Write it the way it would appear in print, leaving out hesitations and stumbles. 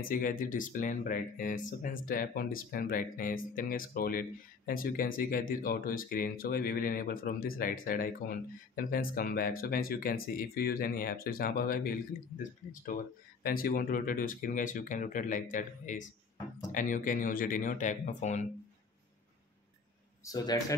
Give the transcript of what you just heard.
See guys the display and brightness. So friends, tap on display and brightness, then guys scroll it. And you can see guys this auto screen. So we will enable from this right side icon. Then friends come back. So friends, you can see if you use any app. So example guys, we will click this Play Store. Friends, you want to rotate your screen guys, you can rotate like that guys, and you can use it in your Tecno phone. So that's it.